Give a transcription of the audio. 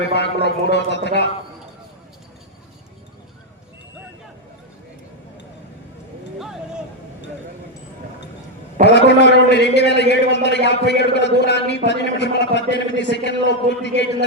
విభాగంలో మూడవ జతగా 11వ రౌండ్ 2750 అడుగుల దూరాన్ని 10 నిమిషముల 18 సెకండ్లలో పూర్తి చేయడం.